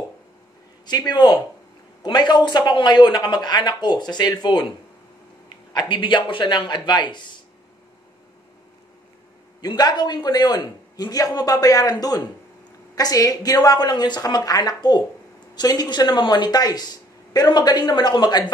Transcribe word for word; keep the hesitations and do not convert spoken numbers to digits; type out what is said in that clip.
Isipin mo, kung may kausap ako ngayon na kamag-anak ko sa cellphone at bibigyan ko siya ng advice, yung gagawin ko na yon, hindi ako mababayaran dun. Kasi ginawa ko lang yun sa kamag-anak ko. So hindi ko siya na ma-monetize. Pero magaling naman ako mag-advise.